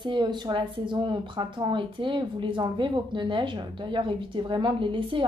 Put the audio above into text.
Sur la saison printemps-été, vous les enlevez vos pneus neige. D'ailleurs, évitez vraiment de les laisser.